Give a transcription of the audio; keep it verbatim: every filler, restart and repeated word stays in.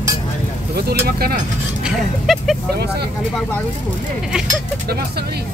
Lepas tu boleh makan lah. Dah masak. Kalau baru-baru tu boleh. Dah masak ni.